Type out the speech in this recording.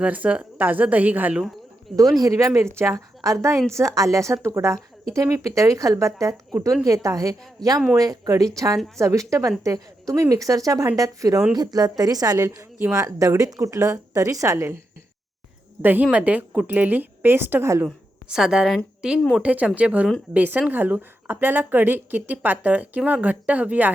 घरचं ताजं दही घालू. 2 हिरव्या मिरच्या, अर्धा इंच आल्याचा तुकडा इथे मी पितळी खलबत्त्यात कुटून घेत आहे. यामुळे कढी छान चविष्ट बनते. तुम्ही मिक्सरच्या भांड्यात फिरवून घेतलं तरी चालेल किंवा दगडीत कुटलं तरी चालेल. दहीमध्ये कुटलेली पेस्ट घालू. साधारण 3 मोठे चमचे भरून बेसन घालू. आपल्याला कढी किती पातळ किंवा घट्ट हवी आहे.